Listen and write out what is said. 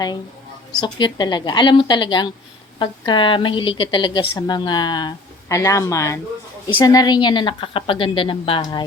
So cute talaga. Alam mo talaga, ang pagka mahilig ka talaga sa mga halaman, isa na rin yan na nakakapaganda ng bahay.